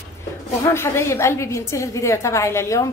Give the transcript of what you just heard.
وهون حبايب قلبي بينتهي الفيديو تبعي لليوم.